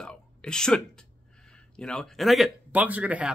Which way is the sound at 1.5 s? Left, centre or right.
Centre.